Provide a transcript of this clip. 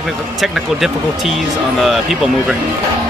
Technical difficulties on the people mover.